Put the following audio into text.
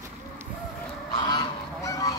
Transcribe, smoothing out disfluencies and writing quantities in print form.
(no speech)